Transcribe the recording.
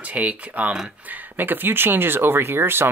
Make a few changes over here. So